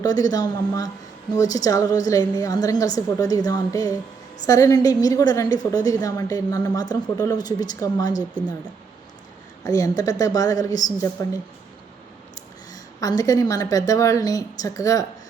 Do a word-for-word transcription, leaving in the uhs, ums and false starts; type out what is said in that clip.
Photo దిగుదాం అమ్మ, నువ్వు వచ్చి చాలా రోజులైంది, అందరం కలిసి ఫోటో దిగుదాం అంటే, సరేనండి మీరు కూడా రండి ఫోటో దిగుదామంటే, నన్ను మాత్రం ఫోటోలో చూపించకమ్మా అని చెప్పింది ఆవిడ. అది ఎంత పెద్ద బాధ కలిగిస్తుంది చెప్పండి. అందుకని మన పెద్దవాళ్ళని చక్కగా.